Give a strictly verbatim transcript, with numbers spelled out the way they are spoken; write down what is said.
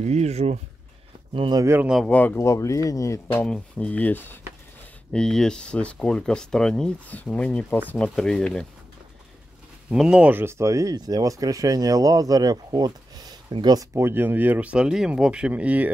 Вижу. Ну, наверное, в оглавлении там есть. И есть сколько страниц, мы не посмотрели. Множество, видите, воскрешение Лазаря, вход Господень в Иерусалим. В общем, и